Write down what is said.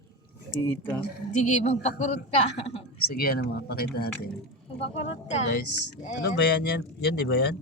Kita. Sige, magpakurot ka. Sige, ano mo, pakita natin. Magpakurot ka. Ito, guys. Ano ba yan? Yan, di ba yan?